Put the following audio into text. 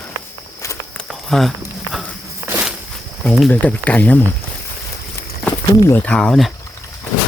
เพราะว่า ผมเดินกลับไปไกลนะผม เพิ่งมีรอยเท้าเนี่ย